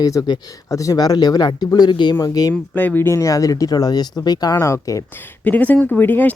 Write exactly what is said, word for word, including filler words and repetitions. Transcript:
Okay, അത്യാവശ്യം വേറെ level അടിപൊളി ഒരു game game play video ഞാൻ അതിലിട്ടിട്ടുള്ളത്. ജസ്റ്റ് പോയി കാണാം. ഓക്കെ, പിന്നെ നിങ്ങൾക്ക് വീഡിയോ.